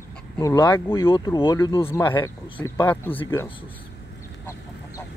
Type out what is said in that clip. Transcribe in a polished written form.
no lago e outro olho nos marrecos, e patos e gansos.